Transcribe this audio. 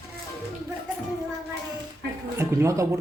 കുഞ്ഞുവാക്ക.